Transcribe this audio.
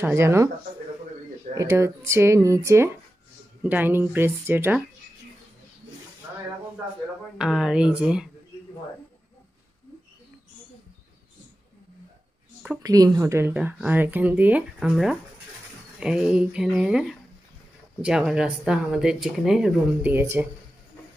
সাজানো। এটা হচ্ছে নিচে ডাইনিং প্লেস যেটা। আর এই যে খুব ক্লিন হোটেলটা। আর এখান দিয়ে আমরা এইখানে যাওয়ার রাস্তা, আমাদের যেখানে রুম দিয়েছে।